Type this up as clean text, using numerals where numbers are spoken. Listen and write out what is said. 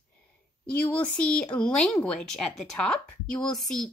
You will see language at the top. You will see